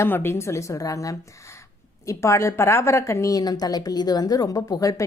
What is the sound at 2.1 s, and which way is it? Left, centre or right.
A woman's voice, left.